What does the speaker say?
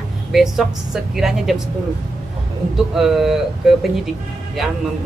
Besok sekiranya jam 10 untuk ke penyidik ya.